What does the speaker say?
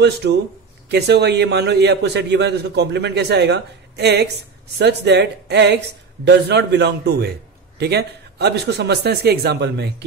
To कैसे होगा ये, मान लो ए आपको सेट गिवन है तो उसका कॉम्प्लीमेंट कैसे आएगा, x such that x does not belong to A, ठीक है। अब इसको समझते हैं इसके एग्जाम्पल में।